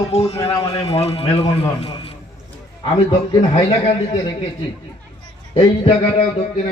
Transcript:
পৌষ মেলা মানে মেলবন্ধন। আমি দক্ষিণ হাইলাকান্দিতে রেখেছি, এই জায়গাটাও দক্ষিণ।